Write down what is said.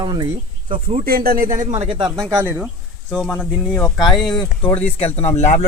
ఉన్నాయి. So fruit ఏంటనేది మనకైతే అర్థం కాలేదు. సో మనం దీన్ని ఒక కాయ తోడు తీసుకెళ్తున్నాం ల్యాబ్లో.